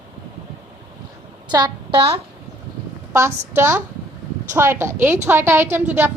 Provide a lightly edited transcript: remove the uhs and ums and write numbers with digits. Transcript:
4টা, 5টা, 6টা, এই 6টা আইটেম যদি আপনি